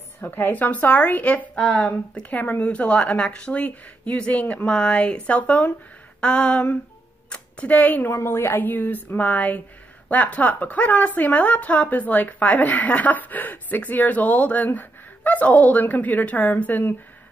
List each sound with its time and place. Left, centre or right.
0.2 s speech: left
8.1 s speech: left